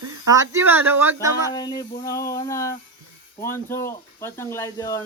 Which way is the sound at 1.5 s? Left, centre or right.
Centre.